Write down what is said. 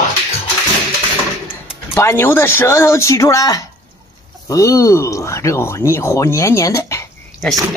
把牛的舌头取出来。哦，这个火黏黏的，要洗。